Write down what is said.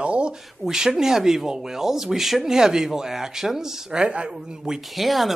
We shouldn't have evil wills. We shouldn't have evil actions, right? We can,